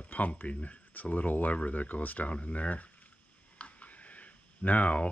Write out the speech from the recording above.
Pumping. It's a little lever that goes down in there. Now